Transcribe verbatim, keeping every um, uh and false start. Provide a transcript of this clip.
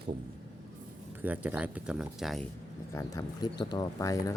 ผม เพื่อจะได้เป็นกำลังใจในการทำคลิปต่อๆไปนะ